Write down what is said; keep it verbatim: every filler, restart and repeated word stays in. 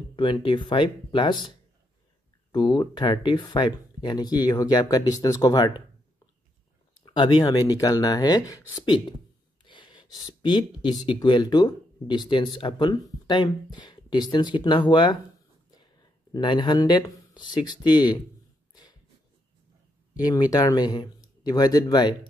Twenty five plus two thirty five, यानी कि ये हो गया आपका डिस्टेंस कवर्ड। अभी हमें निकालना है speed. Speed is equal to distance upon time. Distance कितना हुआ? Nine hundred sixty, ये मीटर में है, डिवाइडेड बाय।